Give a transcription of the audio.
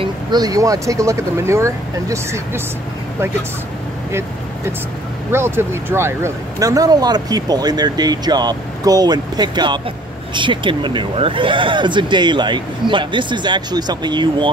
Really, you want to take a look at the manure and just see, just like it's relatively dry, really. Now, not a lot of people in their day job go and pick up chicken manure as a daylight, but this is actually something you